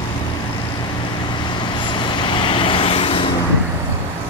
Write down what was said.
(no speech)